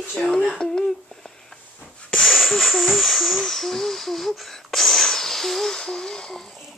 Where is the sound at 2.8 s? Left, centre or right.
Centre.